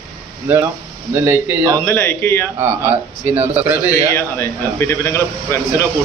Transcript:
എന്ത് വേണം? ഒന്ന് ലൈക്ക് ചെയ്യുക, ഒന്ന് ലൈക്ക് ചെയ്യുക, പിന്നെ സബ്സ്ക്രൈബ് ചെയ്യുക. അതെ, പിന്നെ നിങ്ങൾ ഫ്രണ്ട്സിനോ.